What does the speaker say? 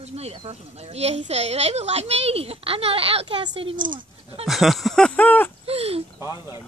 Me, that first one there. Yeah, he said, they look like me. I'm not an outcast anymore.